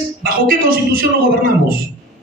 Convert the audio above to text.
¿Bajo qué constitución nos gobernamos?